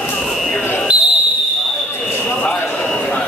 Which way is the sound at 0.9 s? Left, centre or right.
Centre.